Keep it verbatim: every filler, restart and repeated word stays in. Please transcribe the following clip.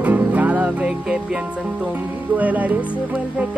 Cada vez que pienso en tu ombligo, el aire se vuelve.